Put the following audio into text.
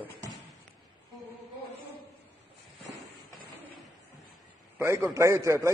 Try try try.